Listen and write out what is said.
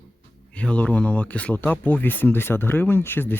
Гіалуронова кислота по 80 гривень.